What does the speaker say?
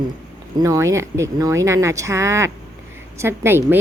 น้อยเนี่ยเด็กน้อยนานาชาติ ชาติไหนไม่